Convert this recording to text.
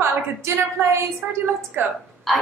Like a dinner place? Where do you like to go?